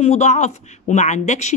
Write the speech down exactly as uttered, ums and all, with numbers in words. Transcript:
مضاعفة وما عندكش.